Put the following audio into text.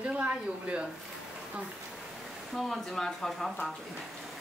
这个还有不了，嗯，我们今嘛超常发挥。